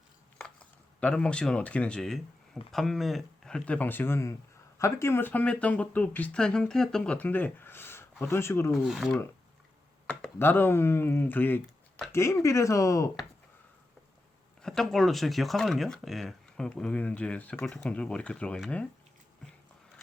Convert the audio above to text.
다른 방식은 어떻게 했는지, 판매할 때 방식은 하비게임에서 판매했던 것도 비슷한 형태였던 것 같은데 어떤 식으로 뭘 나름 그게 게임빌에서 했던 걸로 제가 기억하거든요. 예. 여기는 이제 색깔 토큰들 뭐 이렇게 들어가 있네.